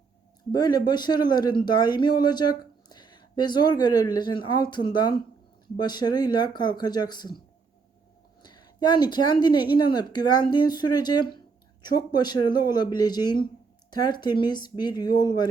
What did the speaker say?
Böyle başarıların daimi olacak ve zor görevlerin altından başarıyla kalkacaksın. Yani kendine inanıp güvendiğin sürece çok başarılı olabileceğin tertemiz bir yol var.